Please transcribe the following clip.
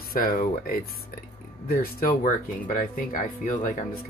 So they're still working, but I feel like I'm just